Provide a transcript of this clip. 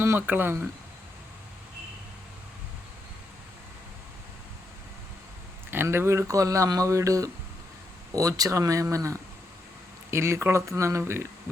മക്കളാണ്. എന്റെ വീട് കൊല്ലം, അമ്മ വീട് ഓച്ചിറ മേമന, ഇല്ലിക്കുളത്തു നിന്നാണ്.